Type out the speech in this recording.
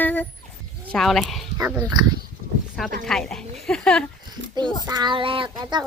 เช้าเลย ถ้าเป็นไข่ เช้าเป็นไข่เลย เป็นสาวแล้วก็ต้อง